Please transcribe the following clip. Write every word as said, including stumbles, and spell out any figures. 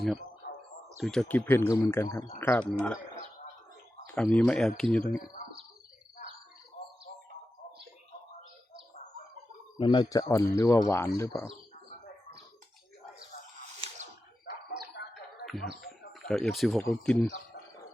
ครับ ดูเจ้ากิฟเพนก็เหมือนกันครับ คาบนี้ละ คาบนี้มาแอบกินอยู่ตรงนี้ มันน่าจะอ่อนหรือว่าหวานหรือเปล่า นี่ครับเจ้า เอฟ สิบหก ก็กิน